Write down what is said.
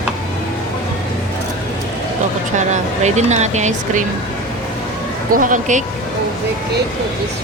Ito, kutsara. Ready na ang ating ice cream. Kuha kang cake? Ube cake. This.